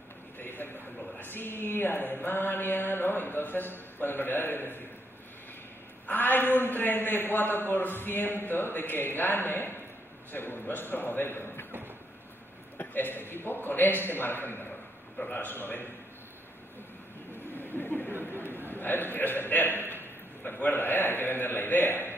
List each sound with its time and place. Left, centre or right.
0.4 s a sound: left
1.2 s speech: left
6.0 s a woman's voice: left
12.7 s speech: left
15.1 s a woman's voice: left
15.5 s speech: left
17.6 s a sound: left
18.7 s a man's voice: left
19.9 s a sound: left
20.7 s speech: left